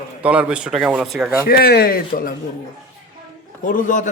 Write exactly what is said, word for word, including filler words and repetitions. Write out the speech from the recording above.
তলার বৈশিষ্ট্যটা কেমন আছে কাকা? সে তলা গরু গরু যত।